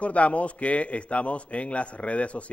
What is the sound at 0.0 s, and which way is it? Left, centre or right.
A man's voice, left.